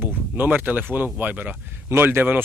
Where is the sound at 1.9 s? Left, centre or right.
Right.